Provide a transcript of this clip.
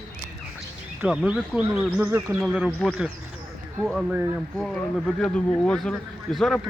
Так, ми виконали роботи по алеям, по Лебединому озеру. І зараз.